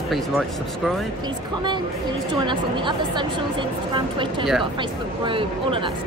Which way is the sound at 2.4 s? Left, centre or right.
Centre.